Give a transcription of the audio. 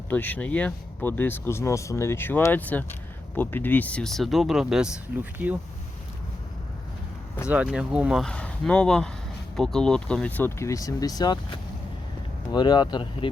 Точно є. По диску зносу не відчувається. По підвісці все добре, без люфтів. Задня гума нова, по колодкам відсотків 80. Варіатор.